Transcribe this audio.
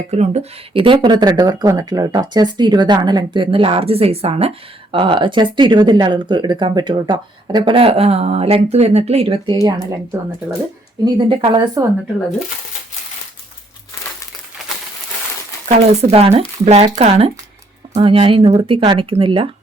ബാക്കിലുണ്ട് ഇതേപോലെ thread work വന്നിട്ടുള്ളത് കേട്ടോ. ചെസ്റ്റ് 20 ആണ് ലെങ്ത് വരുന്നത്. ലാർജ് സൈസ് ആണ്. ചെസ്റ്റ് 20 ആളുകൾക്ക് എടുക്കാൻ പറ്റുള്ളൂ കേട്ടോ. അതേപോലെ ലെങ്ത് വരുന്നിട്ടുള്ള 27 ആണ് ലെങ്ത് വന്നിട്ടുള്ളത്. ഇനി ഇതിന്റെ കളേഴ്സ് വന്നിട്ടുള്ളത്, കളേഴ്സ് ഇതാണ്. ബ്ലാക്ക് ആണ്. ഞാൻ ഈ നിവൃത്തി കാണിക്കുന്നില്ല.